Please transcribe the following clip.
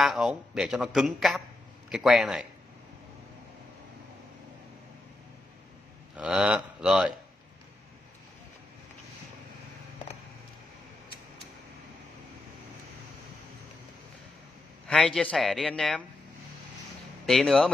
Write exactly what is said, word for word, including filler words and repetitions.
Ống để cho nó cứng cáp cái que này. Đó, rồi. Hay chia sẻ đi anh em. Tí nữa.